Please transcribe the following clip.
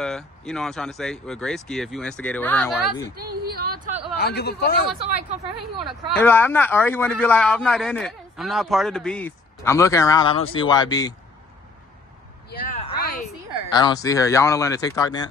You know what I'm trying to say, with Graceski if you instigated with her and YB. Nah, but that's the thing. He all talk about other people. I don't give a fuck. Then when somebody come for him, he want to cry. He like, I'm not, or he want to be like, I'm not in it. I'm not part of the beef. I'm looking around. I don't see YB. Yeah, I don't see her. I don't see her. You all want to learn a TikTok dance?